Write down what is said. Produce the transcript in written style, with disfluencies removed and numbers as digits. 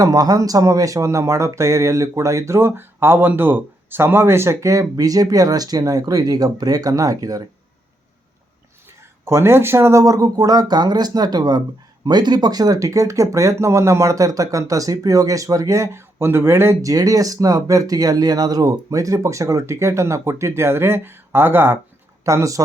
ಮಹಾನ್ ಸಮಾವೇಶವನ್ನು ಮಾಡೋ ತಯಾರಿಯಲ್ಲಿ ಕೂಡ ಇದ್ದರು. ಆ ಒಂದು ಸಮಾವೇಶಕ್ಕೆ ಬಿಜೆಪಿಯ ರಾಷ್ಟ್ರೀಯ ನಾಯಕರು ಇದೀಗ ಬ್ರೇಕನ್ನು ಹಾಕಿದ್ದಾರೆ. ಕೊನೆ ಕ್ಷಣದವರೆಗೂ ಕೂಡ ಕಾಂಗ್ರೆಸ್ನ ಮೈತ್ರಿ ಪಕ್ಷದ ಟಿಕೆಟ್ಗೆ ಪ್ರಯತ್ನವನ್ನು ಮಾಡ್ತಾ ಇರ್ತಕ್ಕಂಥ ಸಿ.ಪಿ. ಯೋಗೇಶ್ವರ್ಗೆ ಒಂದು ವೇಳೆ ಜೆಡಿಎಸ್ನ ಅಭ್ಯರ್ಥಿಗೆ ಅಲ್ಲಿ ಏನಾದರೂ ಮೈತ್ರಿ ಪಕ್ಷಗಳು ಟಿಕೆಟನ್ನು ಕೊಟ್ಟಿದ್ದೇ ಆದರೆ ಆಗ ತಾನು.